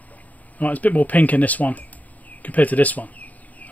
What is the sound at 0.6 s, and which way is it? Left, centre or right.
Speech, left.